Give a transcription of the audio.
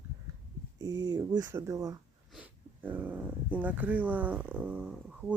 І висадила, і накрила хвойною.